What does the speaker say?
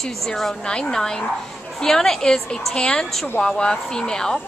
2099. Fiona is a tan Chihuahua female.